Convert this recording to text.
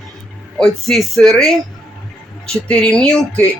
Оці сири, 4 мілки.